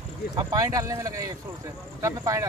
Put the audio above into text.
अब पानी डालने में लग रही है एक से, तब मैं पानी।